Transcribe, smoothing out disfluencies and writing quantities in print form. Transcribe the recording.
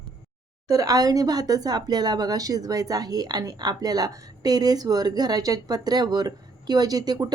तर आळणी भातच आपल्याला बघा शिजवायचा आहे आणि आपल्याला टेरेसवर, घराच्या पत्र्यावर किंवा जिथे कुठं.